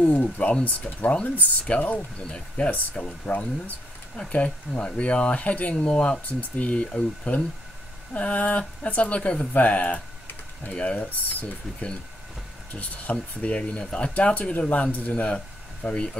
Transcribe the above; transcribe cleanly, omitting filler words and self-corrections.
Brahmin skull? Brahmin skull? I don't know. Yeah, skull of Brahmins. Okay, alright, we are heading more out into the open. Let's have a look over there. There you go, let's see if we can just hunt for the alien over there. I doubt it would have landed in a very